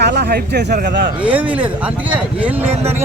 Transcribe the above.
చాలా హైప్ చేశారు కదా. ఏమీ లేదు, అందుకే ఏం లేని దానికి.